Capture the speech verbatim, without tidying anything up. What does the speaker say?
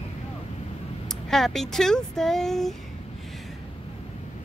Happy Tuesday.